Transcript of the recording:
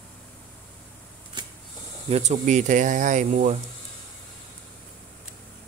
Lướt Shopee thấy hay hay mua.